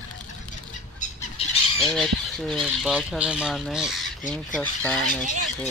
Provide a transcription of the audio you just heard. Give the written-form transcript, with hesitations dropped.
Evet, Baltalimanı Klinik Hastanesi.